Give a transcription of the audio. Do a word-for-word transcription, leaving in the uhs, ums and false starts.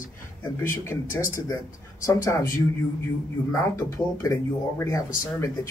And Bishop can attest to that. Sometimes you you you you mount the pulpit and you already have a sermon that